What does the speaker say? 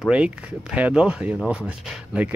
brake pedal, you know, like.